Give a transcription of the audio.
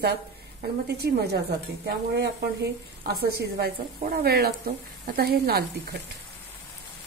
आणि मग त्याची मजा जाते. त्यामुळे आपण हे असं शिजवायचं, थोडा वेळ लागतो. आता हे लाल तिखट.